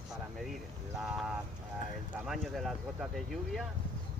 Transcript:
Para medir el tamaño de las gotas de lluvia.